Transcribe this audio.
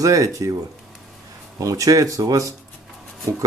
Его, получается у вас.